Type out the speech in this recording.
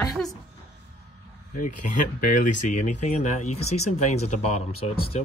You can't barely see anything in that. You can see some veins at the bottom, so it's still